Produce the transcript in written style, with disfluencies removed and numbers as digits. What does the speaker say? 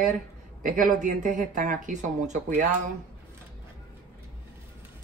Ves que los dientes están aquí, son mucho cuidado.